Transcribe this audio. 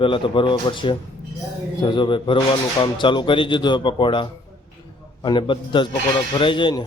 પહેલાં તો ભરવા પડશે. તો જો ભાઈ, ભરવાનું કામ ચાલુ કરી દીધું છે પકોડા, અને બધા જ પકોડા ભરાઈ જાય ને.